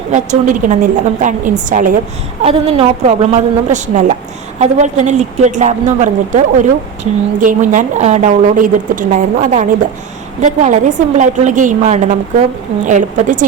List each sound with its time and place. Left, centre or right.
0.1 s a woman's voice: right
2.4 s a woman's voice: right